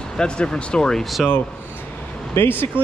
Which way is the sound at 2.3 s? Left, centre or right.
Left.